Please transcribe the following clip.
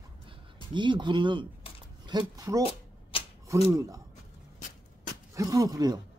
이 구리는 100% 구리입니다. 100% 구리에요.